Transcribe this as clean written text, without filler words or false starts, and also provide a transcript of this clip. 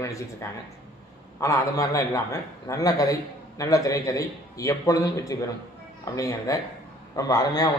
நடிச்சிட்டு இருக்காங்க. ஆனால் அது மாதிரிலாம் இல்லாமல் நல்ல கதை, நல்ல திரைக்கதை எப்பொழுதும் வெற்றி பெறும் அப்படிங்கிறத ரொம்ப அருமையாக.